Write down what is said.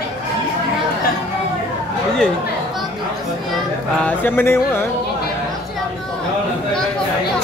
Cái gì? À, xem menu hả?